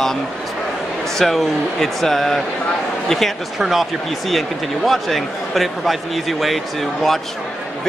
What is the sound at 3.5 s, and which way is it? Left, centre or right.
A man's voice, centre.